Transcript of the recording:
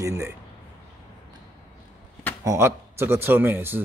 的。哦啊，这个侧面也是。